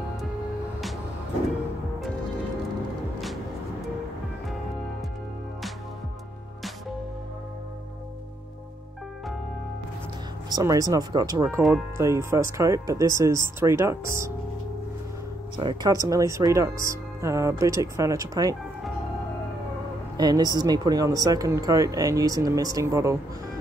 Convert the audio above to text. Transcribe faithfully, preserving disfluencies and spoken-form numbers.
For some reason I forgot to record the first coat, but this is Three Ducks. So Carzameli Three Ducks, uh, Boutique Furniture Paint. And this is me putting on the second coat and using the misting bottle.